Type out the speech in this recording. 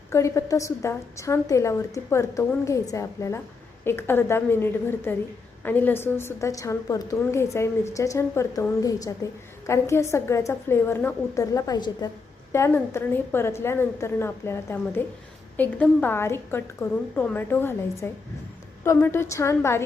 कढीपत्तासुद्धा छान तेलावरती परतवून घ्यायचा आहे आपल्याला एक अर्धा मिनिटभर तरी. आणि लसूणसुद्धा छान परतवून घ्यायचा आहे, मिरच्या छान परतवून घ्यायच्या ते, कारण की या सगळ्याचा फ्लेवर ना उतरला पाहिजे त्यात. त्यानंतर हे परतल्यानंतर ना आपल्याला त्यामध्ये एकदम बारीक कट करून टोमॅटो घालायचा आहे. टोमॅटो छान बारीक.